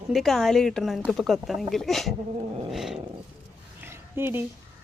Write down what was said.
എന്റെ കാല് കിട്ടണം എനിക്കിപ്പോൾ കൊത്തണമെങ്കിൽ. ഇടി.